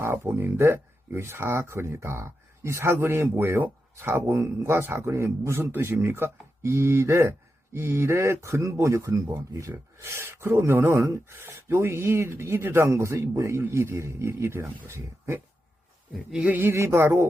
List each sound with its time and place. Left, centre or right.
0.0 s speech: right
9.7 s speech: right
16.5 s speech: right
16.7 s speech: right